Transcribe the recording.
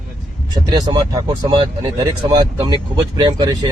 ક્ષત્રિય સમાજ, ઠાકોર સમાજ અને દરેક સમાજ તમને ખૂબ જ પ્રેમ કરે છે.